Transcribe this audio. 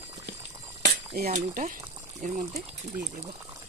এই আলুটা এর মধ্যে দিয়ে দেব।